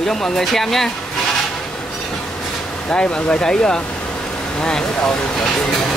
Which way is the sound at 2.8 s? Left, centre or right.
Centre.